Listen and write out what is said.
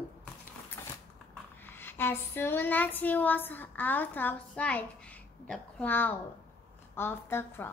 As soon as he was out of sight of the crowd.